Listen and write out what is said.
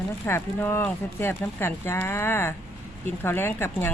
นะคะพี่น้องแซ่บๆนำกันจ้า กินข้าวแลงกับหยัง